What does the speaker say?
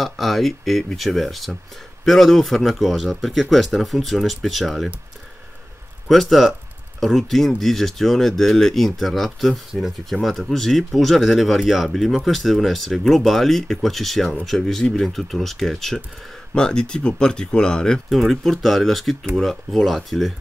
a high e viceversa. Però devo fare una cosa, perché questa è una funzione speciale. Questa routine di gestione delle interrupt, viene anche chiamata così, può usare delle variabili, ma queste devono essere globali e qua ci siamo, cioè visibili in tutto lo sketch, ma di tipo particolare, devono riportare la scrittura volatile.